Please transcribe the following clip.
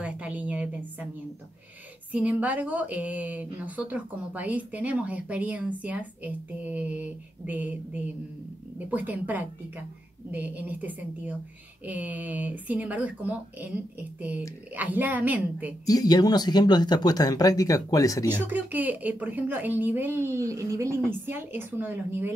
Esta línea de pensamiento. Sin embargo, nosotros como país tenemos experiencias de puesta en práctica en este sentido. Sin embargo, es como aisladamente. ¿Y algunos ejemplos de estas puestas en práctica cuáles serían? Yo creo que, por ejemplo, el nivel inicial es uno de los niveles.